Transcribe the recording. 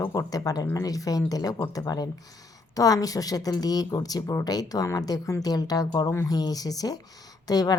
করতে পারেন, মানে রিফাইন তেলেও করতে পারেন। তো আমি সর্ষের তেল দিয়েই করছি পুরোটাই। তো আমার দেখুন তেলটা গরম হয়ে এসেছে। তো এবার